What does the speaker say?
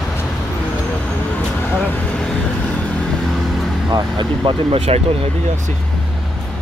هذه bâtiment شايطول هذه يا سي.